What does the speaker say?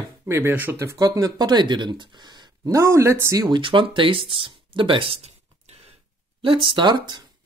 Maybe I should have gotten it, but I didn't. Now let's see which one tastes the best. Let's start.